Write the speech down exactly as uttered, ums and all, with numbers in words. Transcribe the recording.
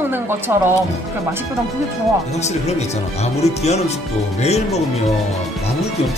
먹는 것처럼 그래 맛있게 난 그게 좋아. 확실히 그런 게 있잖아. 아무리 귀한 음식도 매일 먹으면 아무 느낌.